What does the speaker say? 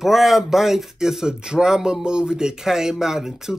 Brian Banks is a drama movie that came out in